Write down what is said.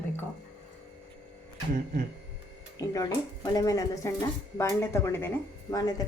ಬೇಕು. ಈಗ ನೋಡಿ, ಒಲೆ ಮೇಲೆ ಒಂದು ಸಣ್ಣ ಬಾಣಲೆ ತೊಗೊಂಡಿದ್ದೇನೆ. ಬಾಣಲೆ.